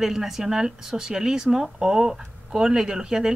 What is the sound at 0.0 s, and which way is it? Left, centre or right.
Speech, centre.